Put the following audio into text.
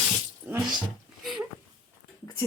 Gdzie?